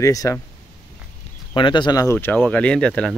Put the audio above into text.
Bueno, estas son las duchas, agua caliente hasta las